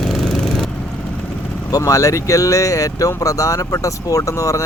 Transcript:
അപ്പോൾ മലരിക്കലിലെ ഏറ്റവും പ്രധാനപ്പെട്ട സ്പോട്ട് എന്ന് പറഞ്ഞാൽ